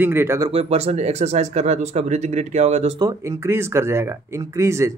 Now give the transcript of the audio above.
Rate, अगर कोई person exercise कर रहा है तो उसका ब्रीदिंग रेट क्या होगा दोस्तों, इंक्रीज कर जाएगा, इंक्रीजेज।